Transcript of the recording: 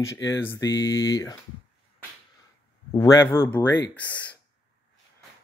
Is the Rever brakes.